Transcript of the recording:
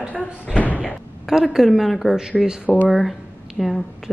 Toast? Yeah. Got a good amount of groceries for, you know,